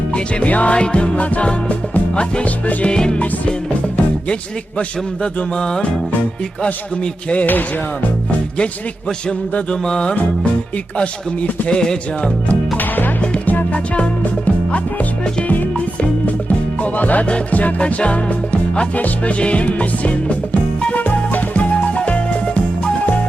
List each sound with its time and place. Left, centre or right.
0.1 s music: left
2.9 s music: left
5.2 s music: centre
7.0 s music: left
9.8 s music: left
11.7 s music: centre
13.4 s music: left
15.4 s music: left
17.7 s music: left